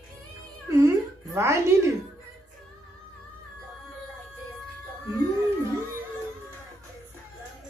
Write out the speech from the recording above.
Vai, Lily.